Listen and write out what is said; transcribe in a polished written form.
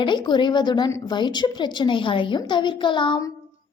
எடை குறைவதுடன் வயிற்று பிரச்சனைகளையும் தவிர்க்கலாம்.